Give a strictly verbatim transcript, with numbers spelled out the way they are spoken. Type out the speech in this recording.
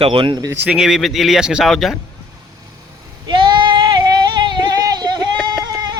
Ikaw kung stingy Bibit Elias nga sahod dyan. Yeah, yeah, yeah, yeah.